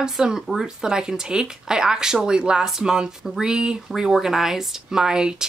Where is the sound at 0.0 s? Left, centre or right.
Centre.